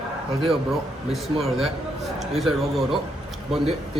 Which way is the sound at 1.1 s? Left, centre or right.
Centre.